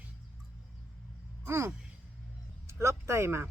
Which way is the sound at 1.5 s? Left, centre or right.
Right.